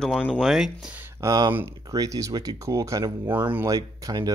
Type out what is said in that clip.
Along the way, create these wicked cool kind of worm-like kind